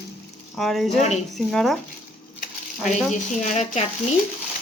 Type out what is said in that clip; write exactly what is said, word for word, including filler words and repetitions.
আর এই যে ঘরে। সিঙ্গারা। আর এই যে সিঙ্গারার চাটনি।